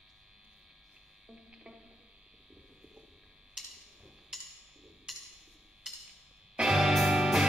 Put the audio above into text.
(no speech)